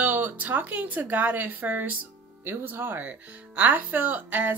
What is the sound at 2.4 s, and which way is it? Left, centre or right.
Speech, right.